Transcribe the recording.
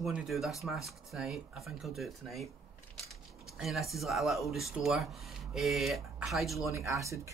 I'm going to do this mask tonight. I think I'll do it tonight. And this is like a little Restore hyaluronic acid.